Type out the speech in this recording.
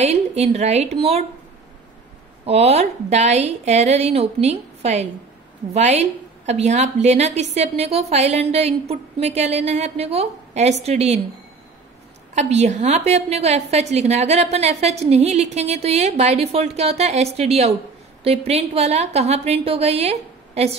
In write mode और die error in opening file. While, अब यहाँ लेना किससे अपने को, file under input में क्या लेना है अपने को, stdin। अब यहाँ पे अपने को FH लिखना है। अगर अपन FH नहीं लिखेंगे तो ये बाय डिफॉल्ट क्या होता है, std out। तो ये प्रिंट वाला कहाँ प्रिंट होगा, ये।